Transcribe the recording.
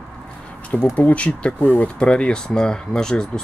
Чтобы получить такой вот прорез на ноже с.